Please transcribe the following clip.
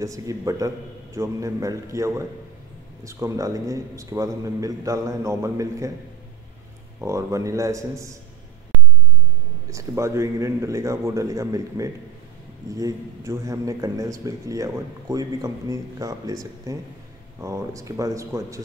जैसे कि बटर जो हमने मेल्ट किया हुआ है इसको हम डालेंगे। उसके बाद हमने मिल्क डालना है, नॉर्मल मिल्क है, और वनीला एसेंस। इसके बाद जो इंग्रेडिएंट डलेगा वो डलेगा मिल्क मेड। ये जो है हमने कंडेंस मिल्क लिया हुआ है, कोई भी कंपनी का आप ले सकते हैं। और इसके बाद इसको अच्छे